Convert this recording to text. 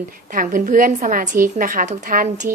ทางเพื่อนๆสมาชิกนะคะ ทุกท่านที่